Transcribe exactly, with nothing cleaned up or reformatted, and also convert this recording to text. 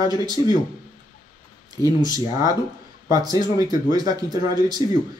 de Direito Civil. Enunciado quatrocentos e noventa e dois da Quinta Jornada de Direito Civil.